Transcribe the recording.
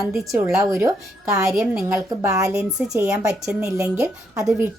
സംബന്ധിച്ചുള്ള ഒരു കാര്യം നിങ്ങൾക്ക് ബാലൻസ് ചെയ്യാൻ പറ്റുന്നില്ലെങ്കിൽ അത്.